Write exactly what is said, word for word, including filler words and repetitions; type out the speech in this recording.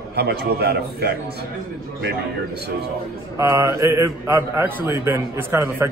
How much will that affect maybe your decision? Uh, it, it, I've actually been, it's kind of affected.